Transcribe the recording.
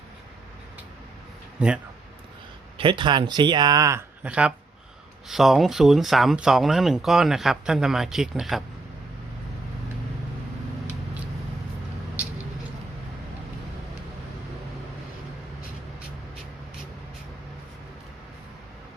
เนี่ย ใช้ถ่าน CR นะครับ 2032นะหนึ่งก้อนนะครับ ท่านสมาชิกนะครับ